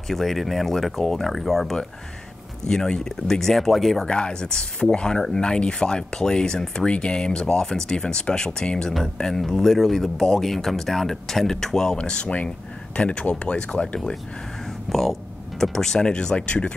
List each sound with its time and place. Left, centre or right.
0.1 s speech: centre
4.1 s speech: centre
12.0 s speech: left
14.9 s speech: centre; by 16.7 s left